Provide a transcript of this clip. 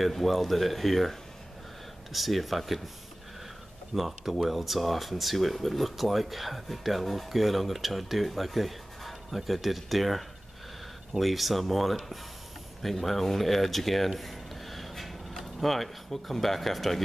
Had welded it here to see if I could knock the welds off and see what it would look like. I think that'll look good. I'm going to try to do it like I did it there. Leave some on it. Make my own edge again. All right, we'll come back after I get